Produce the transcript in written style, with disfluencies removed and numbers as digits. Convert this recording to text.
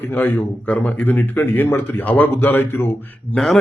ಅಯ್ಯೋ ಕರ್ಮ, ಇದನ್ನ ಇಟ್ಕೊಂಡು ಏನ್ ಮಾಡ್ತೀರಿ? ಯಾವಾಗ ಉದ್ಧಾರ ಆಯ್ತಿರೋ? ಜ್ಞಾನ.